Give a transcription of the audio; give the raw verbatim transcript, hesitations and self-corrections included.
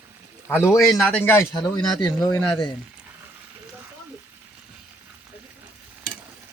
Haluin natin guys, haluin natin, haluin natin.